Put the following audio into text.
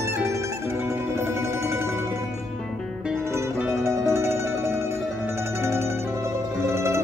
(no speech)